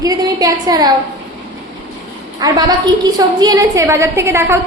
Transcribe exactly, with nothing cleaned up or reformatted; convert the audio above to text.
তুমি পেঁয়াজ ছাড়াও। আর বাবা কি কি সবজি এনেছে বাজার থেকে দেখাও।